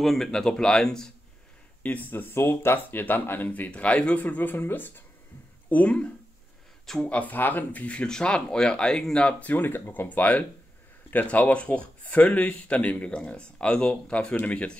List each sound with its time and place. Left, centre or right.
0.0 s speech: centre
1.8 s speech: left
5.7 s speech: left
9.4 s speech: left
10.0 s speech: left